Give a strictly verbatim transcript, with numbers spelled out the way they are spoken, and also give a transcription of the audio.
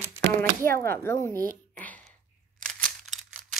ลองมาเทียบกับลูกนี้